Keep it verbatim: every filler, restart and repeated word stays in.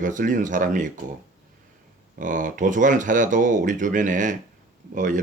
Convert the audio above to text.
거슬리는 사람이 있고, 어, 도서관을 찾아도 우리 주변에 어,